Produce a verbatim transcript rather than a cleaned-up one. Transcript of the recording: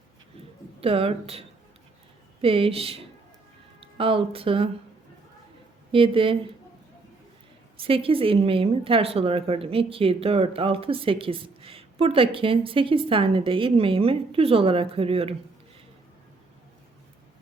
dört, beş, altı, yedi, sekiz ilmeğimi ters olarak ördüm. iki, dört, altı, sekiz. Buradaki sekiz tane de ilmeğimi düz olarak örüyorum.